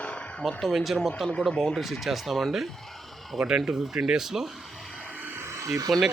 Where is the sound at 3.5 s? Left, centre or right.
Right.